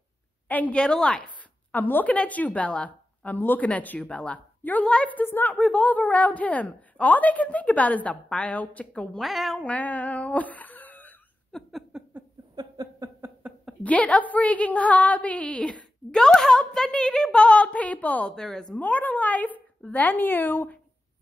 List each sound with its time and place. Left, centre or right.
0.5 s a woman's voice: left
2.0 s a woman's voice: left
3.3 s a woman's voice: left
4.8 s a woman's voice: left
5.1 s a woman's voice: left
9.2 s speech: centre
9.6 s speech: left
11.5 s a sound: centre
11.9 s a sound: centre
13.2 s a sound: right
13.8 s a woman's voice: left; by 17.4 s centre
17.4 s a woman's voice: left
18.3 s a woman's voice: centre
18.8 s a woman's voice: left